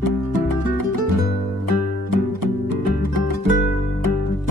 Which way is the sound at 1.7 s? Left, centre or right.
Right.